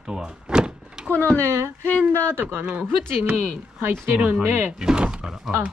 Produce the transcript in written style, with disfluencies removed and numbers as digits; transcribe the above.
とはこのね、フェンダーとかの縁に入ってるんで、入ってますから。あ。